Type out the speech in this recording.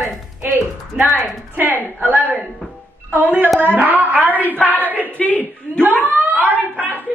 8, 9, 10, 11. Only 11. Nah, I already passed 15. No! Dude, I already passed.